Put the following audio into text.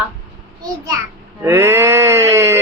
এ।